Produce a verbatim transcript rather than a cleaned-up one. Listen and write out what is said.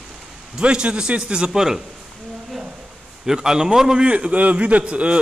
Dvajset čez deset ste zaprli. Ja, a ne moremo mi uh, videti uh,